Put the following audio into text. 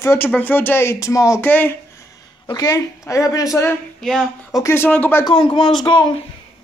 Field trip and field day tomorrow, okay? Okay? Are you happy and excited? Yeah. Okay, so I'm gonna go back home. Come on, let's go.